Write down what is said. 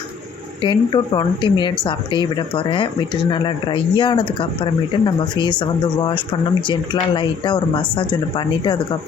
10 to 20 minutes அப்படியே விட போகிறேன். விட்டுட்டு நல்லா ட்ரை ஆனதுக்கு அப்புறமேட்டு நம்ம ஃபேஸை வந்து வாஷ் பண்ணணும். ஜென்டலாக லைட்டாக ஒரு மசாஜ் ஒன்று பண்ணிவிட்டு அதுக்கப்புறம்.